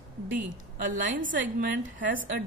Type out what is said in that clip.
D. A line segment has a